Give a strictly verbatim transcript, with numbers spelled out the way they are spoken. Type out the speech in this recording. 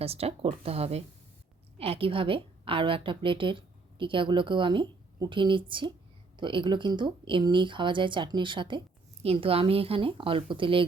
কাজটা করতে হবে। একইভাবে আরও একটা প্লেটের টিকিয়াগুলোকেও আমি উঠিয়ে নিচ্ছি। তো এগুলো কিন্তু এমনিই খাওয়া যায় চাটনির সাথে, কিন্তু আমি এখানে অল্প তেলে।